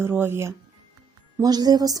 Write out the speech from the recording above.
Здоров'я. Можливо,